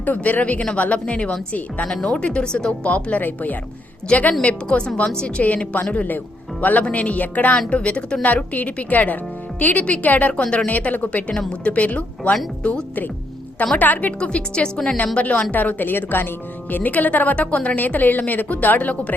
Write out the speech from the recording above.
విర్రవీగిన వల్లభనేని వంశీ తన నోటి దురుసుతో పాపులర్ అయిపోయారు. జగన్ మెప్పు కోసం వంశీ చేయని పనులు లేవు. వల్లభనేని ఎక్కడా అంటూ వెతుకుతున్నారు TDP cadre. TDP cadre కొందరు నేతలకు పెట్టిన ముద్దు పేర్లు 1, 2, 3. తమ టార్గెట్ కు ఫిక్స్ చేసుకున్న నెంబర్లు అంటారో తెలియదు కానీ ఎన్నికల తర్వాత కొందరు నేతల ఇళ్ల మీదకు దాడులకు.